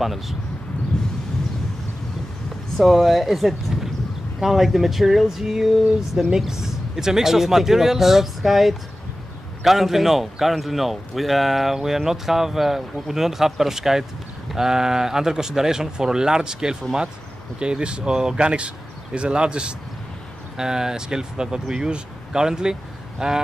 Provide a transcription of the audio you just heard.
Panels. So is it kind of like the materials you use, the mix? It's a mix of materials. Of perovskite? Currently, no. Currently, no. We do not have perovskite under consideration for a large scale format. Okay, this organics is the largest scale that we use currently.